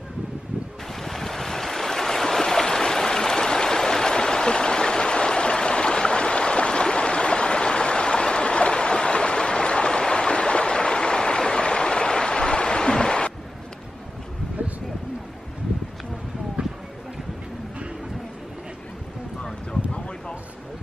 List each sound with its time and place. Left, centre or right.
1.0 s waves: centre